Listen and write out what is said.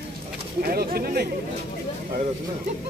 Fire ଅଛି ନା ନାଇଁ? ଫାୟାର ଅଛି ନା?